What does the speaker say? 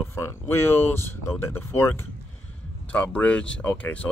Front wheels, no, that the fork, top bridge. Okay, so